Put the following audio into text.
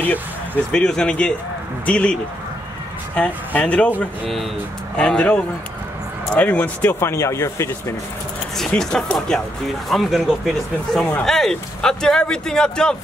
This video is going to get deleted. Hand it over. Hand it over. Everyone's still finding out you're a fidget spinner. Jeez the fuck out, dude. I'm going to go fidget spin somewhere else. Hey, after everything I've done.